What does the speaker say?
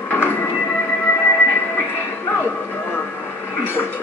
No!